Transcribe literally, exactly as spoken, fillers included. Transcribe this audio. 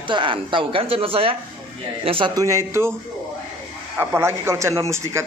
Jutaan. Tahu kan channel saya? Iya, iya. Yang satunya itu, apalagi kalau channel Mustika.